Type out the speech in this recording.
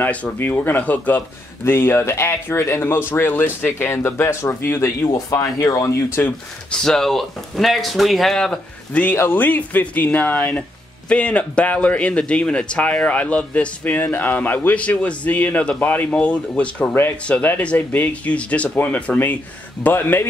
Nice review. We're going to hook up the accurate and the most realistic and the best review that you will find here on YouTube. So next we have the Elite 59 Finn Balor in the demon attire. I love this Finn. I wish it was the body mold was correct, so that is a big, huge disappointment for me. But maybe